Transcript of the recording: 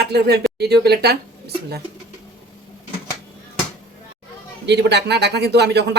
পাতিলের উপরে আমি দিয়ে দিব প্লেটটা। বিসমিল্লাহ। দিয়ে দিব ডাকনা। ডাকনা কিন্তু আমি যখন